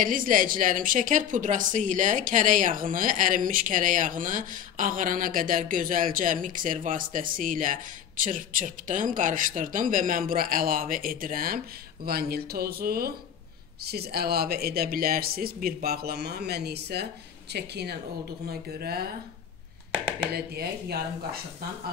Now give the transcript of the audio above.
Dəyərli izləyicilərim, şəkər pudrası ilə kərə yağını, ərinmiş kərə yağını ağarana qədər gözəlcə mikser vasitəsilə çırpdım, qarışdırdım və mən bura əlavə edirəm vanil tozu. Siz əlavə edə bilərsiniz bir bağlama. Mən isə çəki ilə olduğuna görə belə deyək, yarım qaşıqdan.